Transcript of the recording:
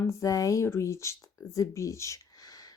They reached the beach.